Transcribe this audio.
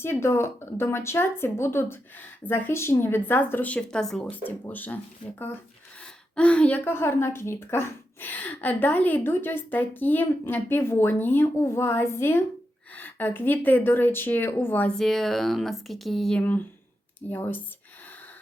Всі домочадці будуть захищені від заздрощів та злості. Боже, яка гарна квітка. Далі йдуть ось такі півонії у вазі. Квіти, до речі, у вазі, наскільки її я ось.